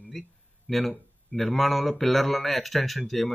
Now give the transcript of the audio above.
నేను నిర్మాణంలో పిల్లర్లనే ఎక్స్టెన్షన్ చేయమని.